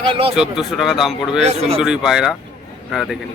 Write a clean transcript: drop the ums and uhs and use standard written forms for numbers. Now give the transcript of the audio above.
1400 টাকা দাম পড়বে সুন্দরী পায়রা, আপনারা দেখে নিন।